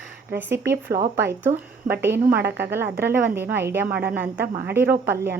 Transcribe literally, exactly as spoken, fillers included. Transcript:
Recipe flap ಆಯಿತು, but ಏನೂ ಮಾಡೋಕ್ಕಾಗಲ್ಲ. ಅದರಲ್ಲೇ ಒಂದೇನೋ ಐಡಿಯಾ ಮಾಡೋಣ ಅಂತ ಮಾಡಿರೋ ಪಲ್ಯನ.